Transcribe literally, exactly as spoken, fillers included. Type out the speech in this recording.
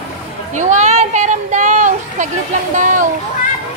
Yuan, peram daw. Saglit lang daw.